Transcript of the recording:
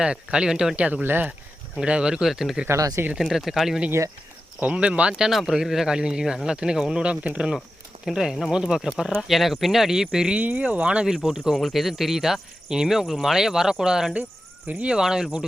காளி வந்துட்டு வந்துட்டு அதுக்குள்ளே அங்கிட்ட வறுக்கு வர தின்னுக்கிற சீக்கிரம் தின்றது காலி பண்ணிங்க. கொம்பை மாற்றேன்னா அப்புறம் இருக்கிற காலி பண்ணிடுவேன். நல்லா தின்னுங்க, ஒன்று விடாமல் தின்றணும். தின்ற என்ன மோந்து பார்க்குற படுறா. எனக்கு பின்னாடி பெரிய வானவில் போட்டிருக்கோம், உங்களுக்கு எதுவும் தெரியுதா? இனிமேல் உங்களுக்கு மழையே வரக்கூடாதாண்டு பெரிய வானவில் போட்டு.